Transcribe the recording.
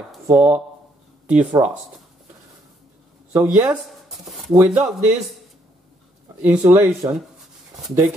for defrost. So yes, without this insulation, they